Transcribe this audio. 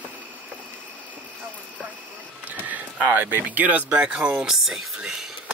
All right, baby, get us back home safely.